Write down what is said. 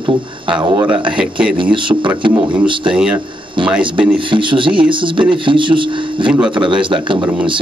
A hora requer isso para que Morrinhos tenha mais benefícios, e esses benefícios vindo através da Câmara Municipal.